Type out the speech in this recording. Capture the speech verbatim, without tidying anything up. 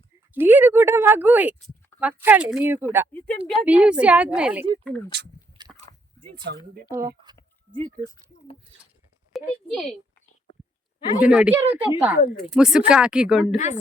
ನೀನು ಕೂಡ ಮಗುವೇ, ಮಕ್ಕಳೇ ನೀವು ಕೂಡ P U C ಆದ್ಮೇಲೆ. ಇದು ನೋಡಿ, ಮುಸುಕು ಹಾಕಿಕೊಂಡು.